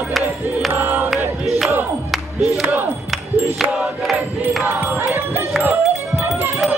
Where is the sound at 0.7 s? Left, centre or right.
Right.